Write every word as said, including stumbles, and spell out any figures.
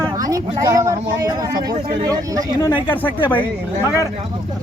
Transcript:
आणि flyover flyover. इन्हों नहीं कर सकते भाई, मगर।